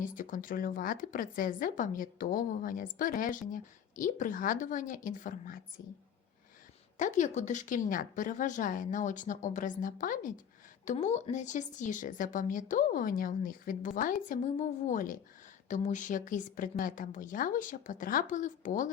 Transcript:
Контролювати процес запам'ятовування, збереження і пригадування інформації. Так як у дошкільнят переважає наочно-образна пам'ять, тому найчастіше запам'ятовування у них відбувається мимоволі, тому що якийсь предмет або явище потрапили в поле.